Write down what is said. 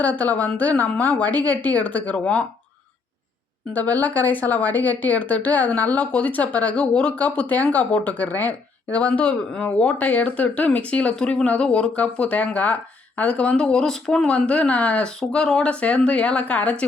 பாத்திரத்தில் வந்து நம்ம வடிகட்டி எடுத்துக்கிடுவோம். இந்த வெள்ளை கரைசலை வடிகட்டி எடுத்துட்டு அது நல்லா கொதித்த பிறகு ஒரு கப்பு தேங்காய் போட்டுக்கிறேன். இதை வந்து ஓட்டை எடுத்துட்டு மிக்சியில் துருவினது ஒரு கப்பு தேங்காய். அதுக்கு வந்து ஒரு ஸ்பூன் வந்து நான் சுகரோடு சேர்ந்து ஏலக்காய் அரைச்சி.